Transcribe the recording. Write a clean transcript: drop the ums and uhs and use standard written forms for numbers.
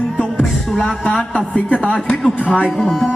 จงเป็นตุลาการตัดสินชะตาชีวิตลูกชายของมึง